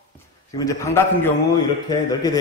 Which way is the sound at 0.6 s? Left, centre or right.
Centre.